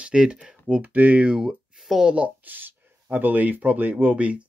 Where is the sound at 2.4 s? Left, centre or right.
Right.